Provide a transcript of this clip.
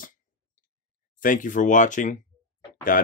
Thank you for watching. God.